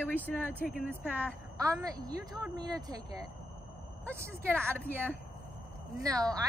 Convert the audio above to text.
We shouldn't have taken this path. You told me to take it. Let's just get out of here. No, I